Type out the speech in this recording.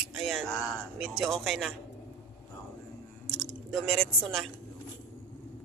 Ayan, medyo okay na. Dumiretso na.